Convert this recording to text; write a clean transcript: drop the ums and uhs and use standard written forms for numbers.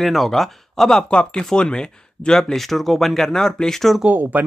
लेना होगा। अब आपको आपके फ़ोन में जो है प्ले स्टोर को ओपन करना है और प्ले स्टोर को ओपन